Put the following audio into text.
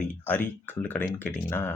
ஹரி கள்ளுக்கடைன்னு கேட்டிங்கன்னா.